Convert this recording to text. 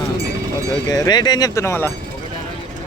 Okay okay. Rate ఏం చెప్తున్నావు మళ్ళా?